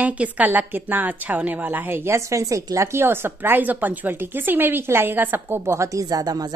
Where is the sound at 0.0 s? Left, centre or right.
Right.